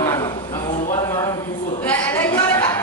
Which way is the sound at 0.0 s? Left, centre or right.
Centre.